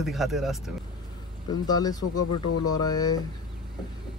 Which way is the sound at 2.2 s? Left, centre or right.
Left.